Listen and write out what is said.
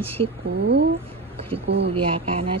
쉬고 그리고 우리 아가.